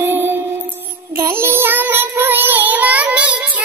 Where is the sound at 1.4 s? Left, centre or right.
Right.